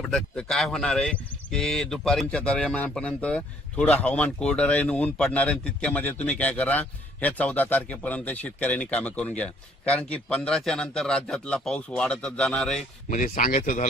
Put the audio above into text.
तर काय होणार आहे की दुपारीच्या दरम्यानपर्यंत थोडं हवामान कोरडं राहील, ऊन पडणार आहे. तितक्यामध्ये तुम्ही काय करा, ह्या 14 तारखेपर्यंत शेतकऱ्यांनी कामं करून घ्या, कारण की 15च्या नंतर राज्यातला पाऊस वाढतच जाणार आहे. म्हणजे सांगायचं झालं.